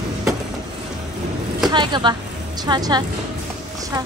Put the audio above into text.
拆一个吧，拆拆拆。